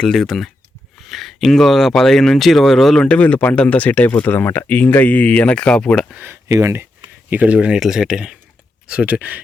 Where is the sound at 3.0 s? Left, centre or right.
Centre.